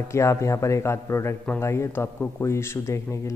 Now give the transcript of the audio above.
कि आप यहाँ पर एक आध प्रोडक्ट मंगाइए तो आपको कोई इशू देखने के लिए।